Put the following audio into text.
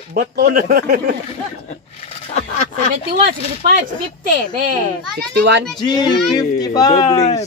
Bato na. 71, 75, 50, be. 61. G, 55. Doubling.